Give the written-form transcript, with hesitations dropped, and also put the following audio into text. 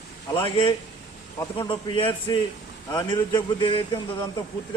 అలాగే 11వ పిఆర్సీ నిరుద్యోగ భృతి ఏదైతే ఉందో అదంతా పూర్తిగా.